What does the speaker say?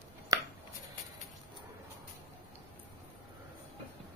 (no speech)